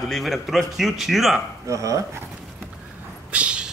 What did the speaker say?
O livro entrou aqui, o tiro, ó. Aham.